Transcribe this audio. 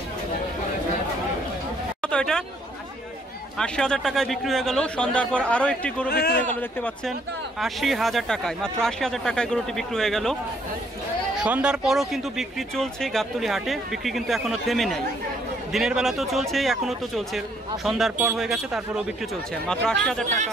কত এটা? 80,000 টাকায় বিক্রি হয়ে গেল। সন্ধ্যার পর আরো একটি গরু বিক্রি হয়ে গেল, দেখতে পাচ্ছেন 80,000 টাকায়, মাত্র 80,000 টাকায় গরুটি বিক্রি হয়ে গেল। সন্ধ্যার পরও কিন্তু বিক্রি চলছে গাবতলী হাটে, বিক্রি কিন্তু এখনো থেমে নাই। দিনের বেলা তো চলছেই, এখনো তো চলছে, সন্ধ্যার পর হয়ে গেছে তারপরেও বিক্রি চলছে, মাত্র 80,000 টাকা।